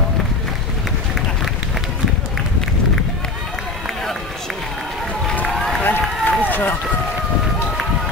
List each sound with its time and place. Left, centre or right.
5.5 s run: centre
5.8 s run: left